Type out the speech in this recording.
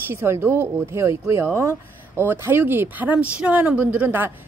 시설도 되어 있고요. 다육이 바람 싫어하는 분들은 다.